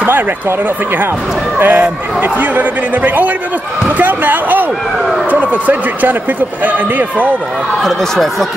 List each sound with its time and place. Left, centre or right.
0.0 s speech: right
7.8 s speech: centre